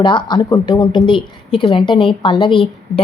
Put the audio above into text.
అనుకుంటూ ఉంటుంది. ఇక వెంటనే పల్లవి.